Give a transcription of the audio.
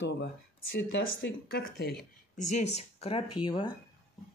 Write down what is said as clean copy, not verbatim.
Цветастый коктейль. Здесь крапива.